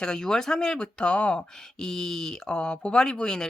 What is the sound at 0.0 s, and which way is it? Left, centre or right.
Speech, centre.